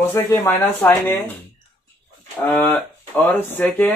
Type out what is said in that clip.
Cosec A minus sin A और sec A।